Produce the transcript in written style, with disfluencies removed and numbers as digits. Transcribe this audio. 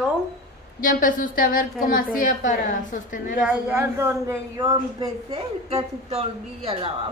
Ya empezó usted a ver cómo hacía para sostener a sus Ya donde yo empecé, casi todo el día lavaba.